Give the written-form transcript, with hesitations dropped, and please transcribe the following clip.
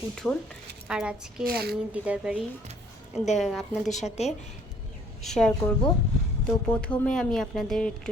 উঠোন। আর আজকে আমি দিদার বাড়ি আপনাদের সাথে শেয়ার করব। তো প্রথমে আমি আপনাদের একটু